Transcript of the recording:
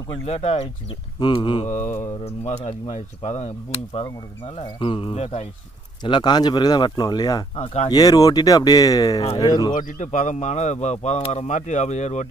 கொஞ்சம் லேட்டாக ஆயிடுச்சு. 2 மாதம் அதிகமாகிடுச்சு. பதம் பூமி பதம் கொடுக்கறதுனால லேட் ஆயிடுச்சு. எல்லாம் காஞ்ச பிறகு தான் வெட்டணும் இல்லையா? ஏர் ஓட்டிட்டு அப்படியே ஏர் ஓட்டிட்டு பதமான பதம் வர மாட்டி அப்படியே ஏர் ஓட்டி.